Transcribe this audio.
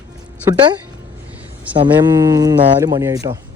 സുട്ടേ, സമയം 4 മണിയായിട്ടോ.